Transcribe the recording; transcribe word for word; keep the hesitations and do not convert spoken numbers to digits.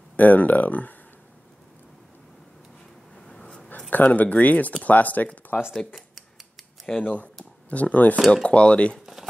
And um, kind of agree, it's the plastic. The plastic handle doesn't really feel quality.